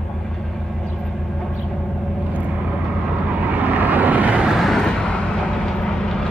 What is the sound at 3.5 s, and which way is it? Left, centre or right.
Vehicle, right.